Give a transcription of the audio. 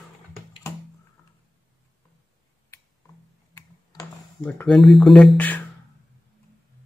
But when we connect